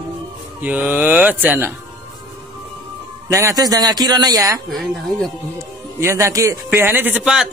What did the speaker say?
Yo, jana. Ndang adus ndang agi rono ya. Nah, ndang iya. Ya ndang ki BH-ne dicepat.